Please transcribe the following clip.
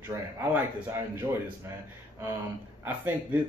Dram. I like this. I enjoy this, man. I think